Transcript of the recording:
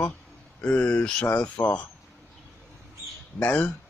Sørgede for mad.